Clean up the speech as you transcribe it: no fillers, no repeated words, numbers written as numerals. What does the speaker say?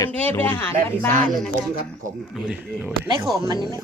กรุงเทพด้วยอาหาร แบบอีสาน บ้านๆนะคะ เลยขมครับขม ดูดิดูดิ ไม่ขมมันนี้ไม่